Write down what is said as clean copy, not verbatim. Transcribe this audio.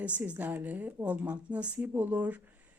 Sizlerle olmak nasip olur.